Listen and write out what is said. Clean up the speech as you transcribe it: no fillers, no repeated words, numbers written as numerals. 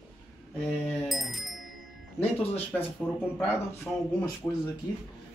Nem todas as peças foram compradas, só algumas coisas aqui.